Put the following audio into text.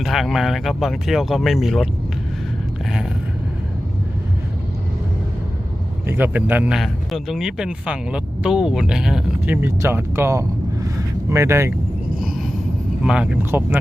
ทางมานะครับ บางเที่ยวก็ไม่มีรถ นะฮะ นี่ก็เป็นด้านหน้า ส่วนตรงนี้เป็นฝั่งรถตู้นะฮะที่มีจอดก็ ไม่ได้ มากันครบนะ